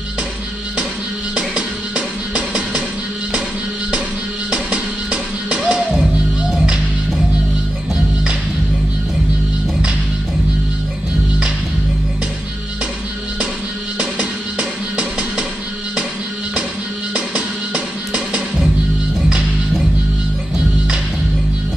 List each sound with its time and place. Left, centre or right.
1.3 s music: right
4.5 s music: right
14.6 s music: right
17.1 s music: right